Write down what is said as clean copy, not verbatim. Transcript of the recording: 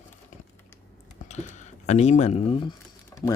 อันนี้เหมือน